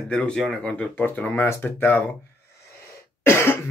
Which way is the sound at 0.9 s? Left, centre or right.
Left.